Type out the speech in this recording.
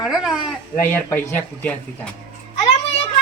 એટલે યાર, પૈસા ખૂટ્યા છે તાર. અલા, હું એક.